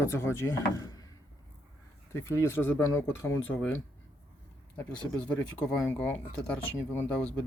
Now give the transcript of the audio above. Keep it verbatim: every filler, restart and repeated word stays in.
O co chodzi? W tej chwili jest rozebrany układ hamulcowy. Najpierw sobie zweryfikowałem go, bo te tarcze nie wyglądały zbyt.